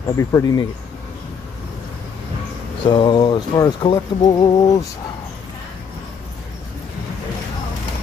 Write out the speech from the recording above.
That'd be pretty neat. So as far as collectibles,